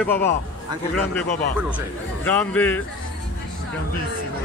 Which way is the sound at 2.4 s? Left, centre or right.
Centre.